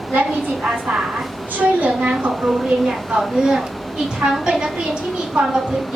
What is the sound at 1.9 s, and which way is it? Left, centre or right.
Speech, right.